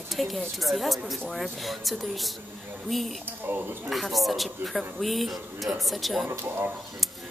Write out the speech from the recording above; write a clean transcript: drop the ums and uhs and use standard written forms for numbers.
Ticket to see us perform. So we take such a